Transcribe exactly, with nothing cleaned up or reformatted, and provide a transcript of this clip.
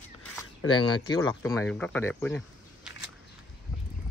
Nó đang kéo lọc trong này cũng rất là đẹp quý anh em.